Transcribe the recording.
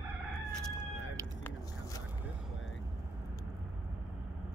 But I haven't seen them come back this way.